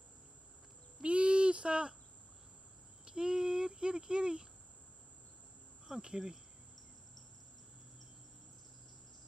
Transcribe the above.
Bisa. Kitty, kitty, kitty. Come on, kitty.